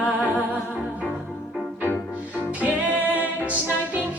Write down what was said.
Pięć najpiękniejszych.